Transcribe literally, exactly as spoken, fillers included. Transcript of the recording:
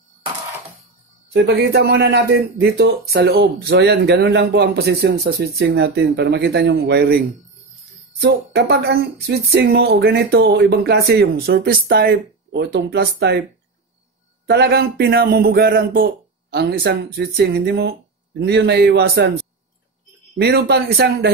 So ipakita muna natin dito sa loob. So ayan, ganun lang po ang posisyon sa switching natin para makita nyo yung wiring. So kapag ang switching mo o ganito o ibang klase, yung surface type o itong plus type, talagang pinamumugaran po ang isang switching. Hindi mo, hindi yun maiiwasan. Meron pang isang